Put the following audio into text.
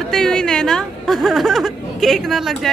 हुई नैना केक ना लग जाए।